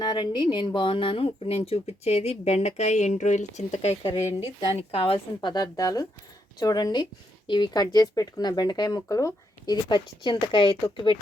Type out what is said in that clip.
ఉన్నారండి? నేను బాగున్నాను. ఇప్పుడు నేను చూపించేది బెండకాయ ఎండ్రోయిల్ చింతకాయ కర్రీ అండి. దానికి కావాల్సిన పదార్థాలు చూడండి. ఇవి కట్ చేసి పెట్టుకున్న బెండకాయ ముక్కలు, ఇది పచ్చి చింతకాయ తొక్కి.